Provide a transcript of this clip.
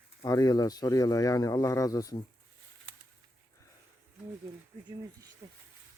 Arıyorlar, soruyorlar. Yani Allah razı olsun. Ne diyelim, gücümüz işte.